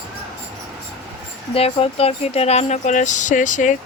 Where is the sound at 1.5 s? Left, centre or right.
Left.